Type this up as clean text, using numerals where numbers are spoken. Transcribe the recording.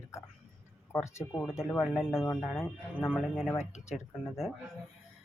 കുറച്ച് കൂടുതൽ വെള്ളം ഉള്ളതുകൊണ്ടാണ് നമ്മളിങ്ങനെ വറ്റിച്ചെടുക്കുന്നത്.